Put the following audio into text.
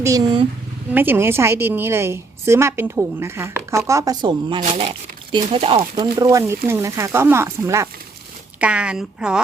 ดินแม่จิ๋มจะใช้ดินนี้เลย ซื้อมาเป็นถุงนะคะเขาก็ผสมมาแล้วแหละ ดินเขาจะออกร่วนๆนิดนึงนะคะ ก็เหมาะสำหรับ การเพาะ